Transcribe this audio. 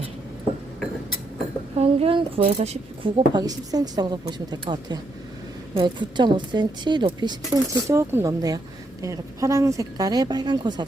평균 9에서 9 곱하기 10cm 정도 보시면 될 것 같아요. 네, 9.5cm, 높이 10cm 조금 넘네요. 네, 이렇게 파란 색깔의 빨간 코사죠.